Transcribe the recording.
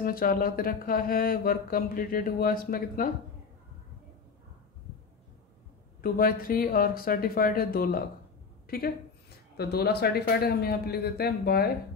इसमें 4 लाख दे रखा है, वर्क कंप्लीटेड हुआ इसमें कितना 2/3 और सर्टिफाइड है 2 लाख, ठीक है। तो 2 लाख सर्टिफाइड है, हम यहाँ पे लिख देते हैं बाय।